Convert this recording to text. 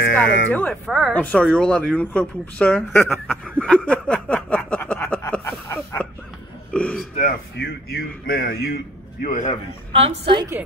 Gotta do it first. I'm sorry, you're all out of unicorn poop, sir? Steph, you are heavy. I'm psychic.